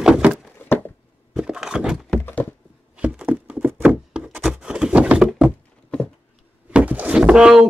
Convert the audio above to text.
So